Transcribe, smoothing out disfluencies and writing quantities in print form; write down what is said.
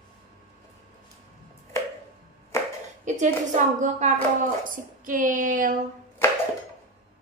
Iki jadi disangga karo sikil.